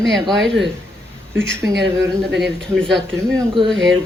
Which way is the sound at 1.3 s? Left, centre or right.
Right.